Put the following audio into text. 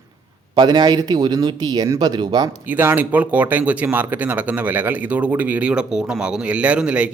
10,180 രൂപ. ഇതാണ് ഇപ്പോൾ കോട്ടയം കൊച്ചി മാർക്കറ്റിൽ നടക്കുന്ന വിലകൾ. ഇതോടുകൂടി വീഡിയോയുടെ പൂർണ്ണമാകുന്നു. എല്ലാവരും ലൈക്ക്.